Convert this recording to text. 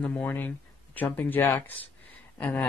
The morning, jumping jacks, and then.